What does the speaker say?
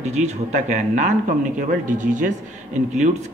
Disease होता क्या है? Non communicable diseases includes